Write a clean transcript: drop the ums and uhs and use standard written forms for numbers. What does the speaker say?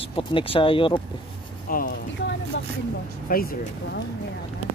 Sputnik sa Europe. Oo. Ikaw, ano vaccine mo? Pfizer. Wow, mayaman.